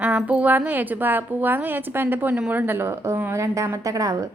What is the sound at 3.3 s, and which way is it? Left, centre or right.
Speech, right.